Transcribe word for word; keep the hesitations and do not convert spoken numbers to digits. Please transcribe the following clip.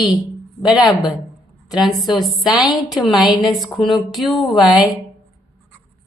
બરાબર ત્રણસો સાઠ માઇનસ ખૂણો ક્યુ વાય.